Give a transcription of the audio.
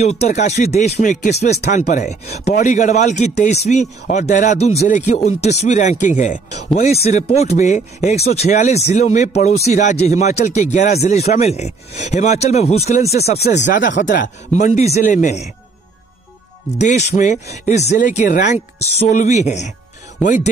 उत्तरकाशी देश में 21वें स्थान पर है। पौड़ी गढ़वाल की 23वीं और देहरादून जिले की 29वीं रैंकिंग है। वहीं इस रिपोर्ट में 146 जिलों में पड़ोसी राज्य हिमाचल के 11 जिले शामिल हैं। हिमाचल में भूस्खलन से सबसे ज्यादा खतरा मंडी जिले में है। देश में इस जिले की रैंक 16वीं है। वहीं।